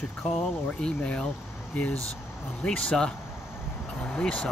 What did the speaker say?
Should call or email is Elisa.